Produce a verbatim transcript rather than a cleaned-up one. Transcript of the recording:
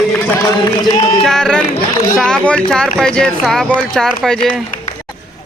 चार रन. सहा बॉल चार पाहिजे, सहा बॉल चार पाहिजे.